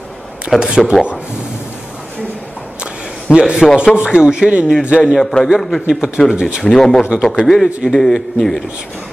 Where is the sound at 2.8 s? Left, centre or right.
Centre.